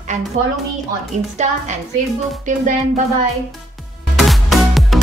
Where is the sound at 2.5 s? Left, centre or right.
Right.